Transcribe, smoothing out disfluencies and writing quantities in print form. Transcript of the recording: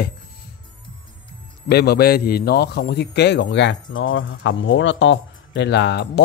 BMB thì nó không có thiết kế gọn gàng, nó hầm hố nó to nên là.